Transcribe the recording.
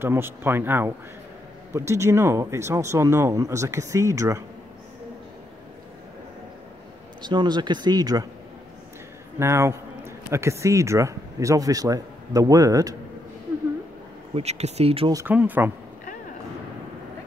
I must point out. But did you know it's also known as a cathedra? It's known as a cathedra. Now, a cathedra is obviously the word which cathedrals come from.